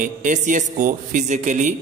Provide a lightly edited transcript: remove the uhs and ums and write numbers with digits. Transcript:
ACS को physically.